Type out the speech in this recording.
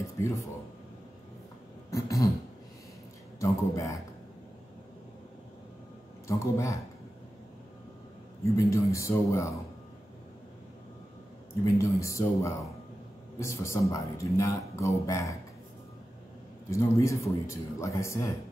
It's beautiful. Don't go back. Don't go back. You've been doing so well. You've been doing so well. This is for somebody. Do not go back. There's no reason for you to. Like I said,